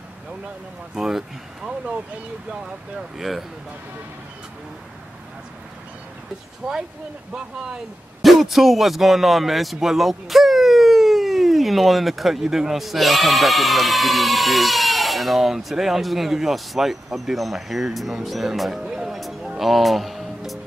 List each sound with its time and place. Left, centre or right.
0.9 s speech: centre
3.0 s speech: centre
6.6 s speech: centre
8.2 s a man's voice: centre
19.5 s music: centre